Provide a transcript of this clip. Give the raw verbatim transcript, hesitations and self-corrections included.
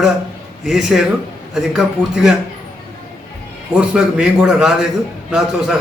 వేసారు. అది ఇంకా పూర్తిగా ఫోర్స్లోకి మేము కూడా రాలేదు. నాతో సహా.